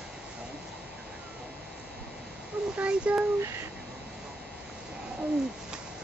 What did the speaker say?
咁大個。